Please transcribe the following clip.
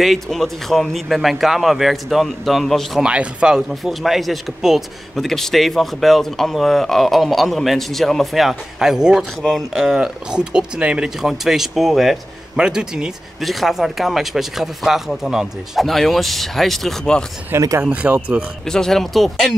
Deed omdat hij gewoon niet met mijn camera werkte, dan was het gewoon mijn eigen fout. Maar volgens mij is deze kapot. Want ik heb Stefan gebeld en allemaal andere mensen. Die zeggen allemaal van ja, hij hoort gewoon goed op te nemen dat je gewoon twee sporen hebt. Maar dat doet hij niet. Dus ik ga even naar de Camera Express. Ik ga even vragen wat er aan de hand is. Nou jongens, hij is teruggebracht en ik krijg mijn geld terug. Dus dat is helemaal top. En